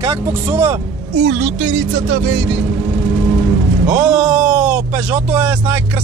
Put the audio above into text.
Как буксува? Улютеницата, бейби! О, Пежото е с най-красивата.